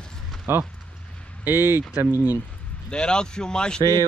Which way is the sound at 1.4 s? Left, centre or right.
Right.